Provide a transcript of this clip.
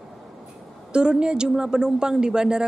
Turunnya jumlah penumpang di Bandara